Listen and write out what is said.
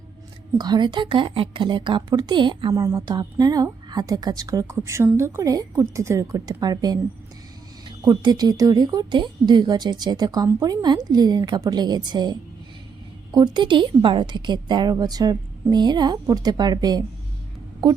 ঘরে থাকা এক কালার কাপড় দিয়ে আমার মতো আপনারাও হাতে কাজ করে খুব সুন্দর করে কুর্তি তৈরি করতে পারবেন। কুর্তিটি তৈরি করতে 2 গজের চাইতে কম পরিমাণ লিনেন কাপড় লেগেছে। কুর্তিটি 12 থেকে 13 বছর মেয়েরা পরতে পারবে।